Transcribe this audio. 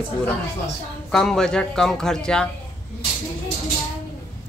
पूरा कम बजट कम खर्चा।